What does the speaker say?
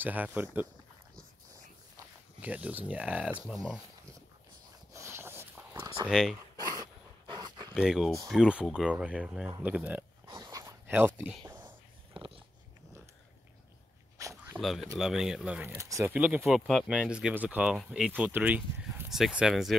Say hi for the... You got those in your eyes, mama. Say hey. Big old beautiful girl right here, man. Look at that. Healthy. Love it. Loving it. Loving it. So if you're looking for a pup, man, just give us a call. 843-670.